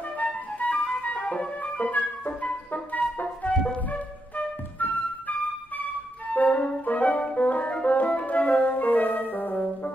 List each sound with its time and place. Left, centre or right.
0.6 s music: left
6.3 s music: left